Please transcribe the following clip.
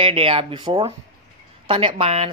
There before? តើអ្នកបាន